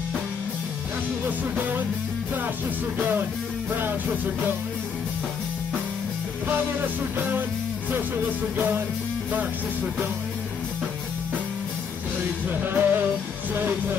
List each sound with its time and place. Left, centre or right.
3.7 s music: right
6.4 s music: right
8.5 s music: right
12.4 s music: right